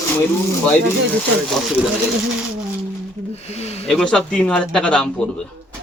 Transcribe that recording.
Maroon, খয়েরি, অসুবিধা নেই। এগুলো সব 3000 টাকা দাম পড়বে।